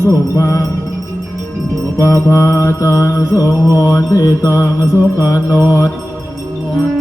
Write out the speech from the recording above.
Supabhātaṃ suhuṭṭhitaṃ sukhaṇo